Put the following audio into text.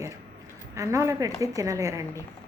అన్నంలో పెడితే తినలేరండి.